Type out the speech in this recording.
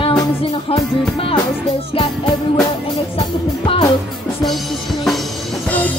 Is in 100 miles. There's scat everywhere and it's stacked up in piles. It snows to scream, it snows.